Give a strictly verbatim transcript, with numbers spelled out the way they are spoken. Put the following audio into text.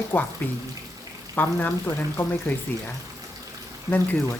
กว่าปี ปั๊มน้ำตัวนั้นก็ไม่เคยเสีย นั่นคือหัว